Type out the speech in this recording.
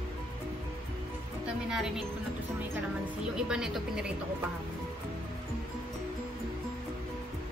Ito, minarinate ko na to sa may kalamansi. Yung iba nito, pinirito ko kahapon.